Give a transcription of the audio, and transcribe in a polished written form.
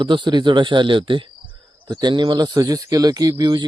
जबरदस्त रिझल्ट असे आले होते. तर त्यांनी मला सजेस्ट केलं की बीयूजी.